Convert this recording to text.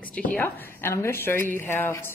Mixture here, and I'm going to show you how